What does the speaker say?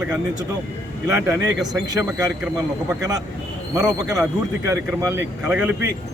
అందించడం, ఇలాంటి అనేక సంక్షేమ కార్యక్రమాలను ఒక పక్కన, మరో పక్కన అభివృద్ధి కార్యక్రమాల్ని కలగలిపి.